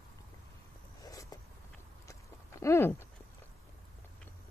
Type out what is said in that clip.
うん。